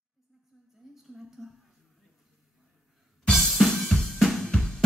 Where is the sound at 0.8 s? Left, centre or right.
Centre.